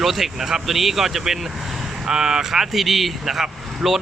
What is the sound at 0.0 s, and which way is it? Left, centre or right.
Speech, centre.